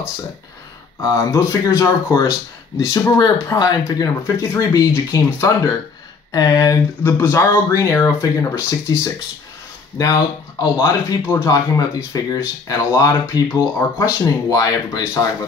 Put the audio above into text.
Set. Those figures are, of course, the Super Rare Prime figure number 53B, Jakeem Thunder, and the Bizarro Green Arrow figure number 66. Now, a lot of people are talking about these figures, and a lot of people are questioning why everybody's talking about